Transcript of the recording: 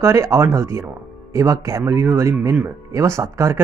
ආකාරයේ අවන්හල් තියෙනවා. ඒවා කෑම බීම වලින් මෙන්ම ඒවා සත්කාර.